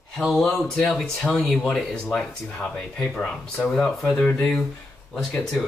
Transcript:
Hello, today I'll be telling you what it is like to have a paper round. So without further ado, let's get to